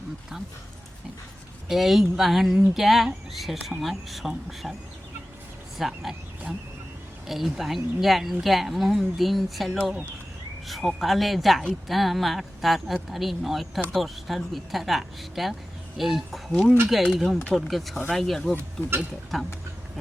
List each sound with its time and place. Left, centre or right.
1.6 s speech: centre
5.7 s speech: centre
7.3 s speech: centre
16.5 s speech: centre